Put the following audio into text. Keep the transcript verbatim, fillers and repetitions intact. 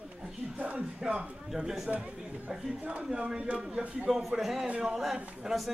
I keep telling y'all, you okay, sir? I keep telling y'all, man, y'all, y'all keep going for the hand and all that. And I say,